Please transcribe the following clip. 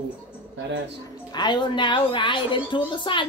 Badass. I will now ride into the sun.